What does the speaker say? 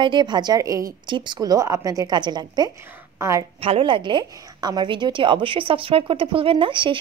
ভাজার এই টিপসগুলো আপনাদের কাজে লাগবে। আর ভালো লাগলে আমার ভিডিওটি অবশ্যই সাবস্ক্রাইব করতে ভুলবেন না। সেই।